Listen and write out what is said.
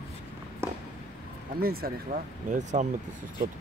რამდენი არის ახლა? მე 13 ზუსტად.